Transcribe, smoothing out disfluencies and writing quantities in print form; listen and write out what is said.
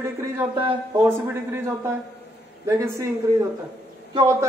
Decrease होता है, force भी डिक्रीज होता है, लेकिन सी इंक्रीज होता है। क्यों होता है?